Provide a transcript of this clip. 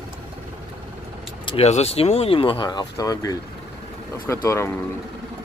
Я засниму немного автомобиль, в котором